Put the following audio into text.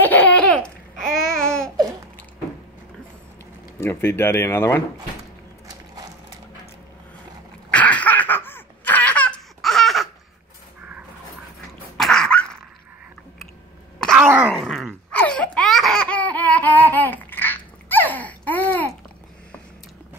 You gonna feed Daddy another one?